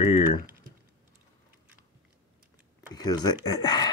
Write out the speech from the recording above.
Here. Because